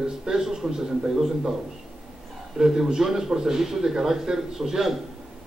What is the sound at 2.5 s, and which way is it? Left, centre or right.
Speech, centre.